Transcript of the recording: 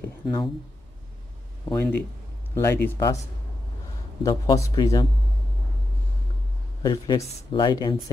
Now when the light is passed, the first prism reflects light and